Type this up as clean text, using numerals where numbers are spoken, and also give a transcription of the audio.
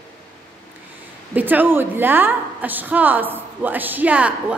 بتعود لأشخاص وأشياء.